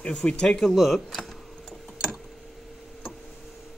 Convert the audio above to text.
If we take a look.